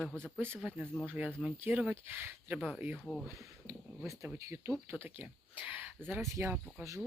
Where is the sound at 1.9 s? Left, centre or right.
Right.